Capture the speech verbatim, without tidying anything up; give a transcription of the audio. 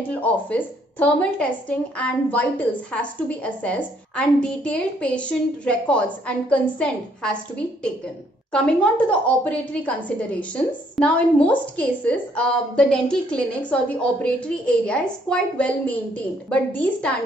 Office, thermal testing and vitals has to be assessed and detailed patient records and consent has to be taken. Coming on to the operatory considerations. Now, in most cases, uh, the dental clinics or the operatory area is quite well maintained, but these standards